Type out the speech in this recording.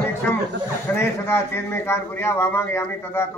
शनैः सदा चेन्मे कान कुर्या वामांग यामि तदा।